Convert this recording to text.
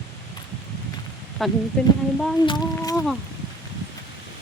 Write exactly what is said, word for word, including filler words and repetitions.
ฝั่งนี้เป็นไงบ้างเนาะ?